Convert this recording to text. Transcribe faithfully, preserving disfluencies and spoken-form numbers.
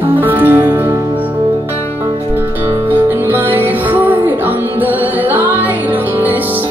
And my heart on the line on this.